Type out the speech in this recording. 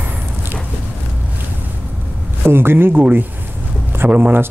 ઊંઘની ગોળી આપણે માણસ.